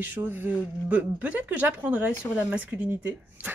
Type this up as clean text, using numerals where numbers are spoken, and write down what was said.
Choses peut-être que j'apprendrai sur la masculinité.